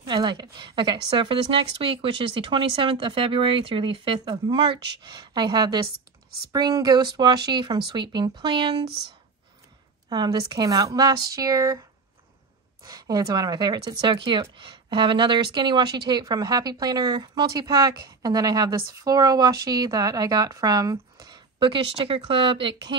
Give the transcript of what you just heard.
I like it. Okay, so for this next week, which is the 27th of February through the 5th of March, I have this Spring Ghost Washi from Sweet Bean Plans. This came out last year. And it's one of my favorites. It's so cute. I have another skinny washi tape from a Happy Planner multi-pack. And then I have this floral washi that I got from Bookish Sticker Club. It came